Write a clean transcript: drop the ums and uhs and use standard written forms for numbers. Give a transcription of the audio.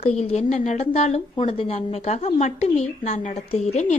வாழ்க்கையில் என்ன நடந்தாலும் உனது நன்மைக்காக மட்டுமே நான் நடத்துகிறேன்.